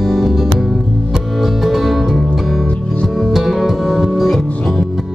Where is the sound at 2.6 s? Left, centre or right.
Left.